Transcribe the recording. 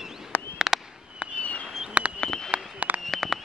Some of the birds are dying.